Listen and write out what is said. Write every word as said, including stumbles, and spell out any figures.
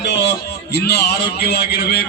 ಇನ್ನೂ ಆರೋಗ್ಯವಾಗಿರ್ಬೇಕು.